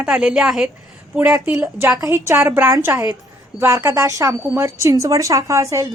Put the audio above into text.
आलेले आहेत. पुण्यातील ज्या काही चार ब्रांच आहेत, द्वारकादास श्यामकुमार चिंचवड शाखा असेल.